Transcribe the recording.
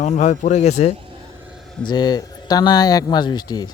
এমনভাবে পড়ে গেছে যে টানা এক মাস বৃষ্টি।